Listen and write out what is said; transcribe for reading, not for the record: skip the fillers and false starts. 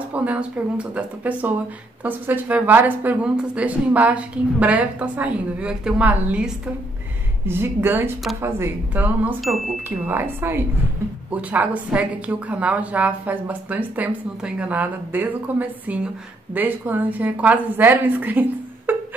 Respondendo as perguntas desta pessoa. Então, se você tiver várias perguntas, deixa aí embaixo que em breve tá saindo, viu? É que tem uma lista gigante pra fazer. Então, não se preocupe que vai sair. O Thiago segue aqui o canal já faz bastante tempo, se não tô enganada, desde o comecinho, desde quando eu tinha quase zero inscritos.